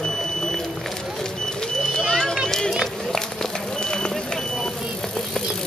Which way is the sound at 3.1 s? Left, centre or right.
Centre.